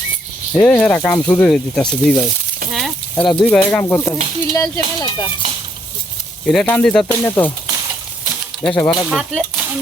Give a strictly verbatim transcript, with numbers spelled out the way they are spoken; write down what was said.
এ হেরা কাম শুরু করে দিতেছে দুই ভাই। হ্যাঁ। হেরা দুই ভাই কাম করতেছে। চিল্লালছে মেলাটা। এটা টান দিতে না তো দেশে ভালো লাগবে। হাতলে।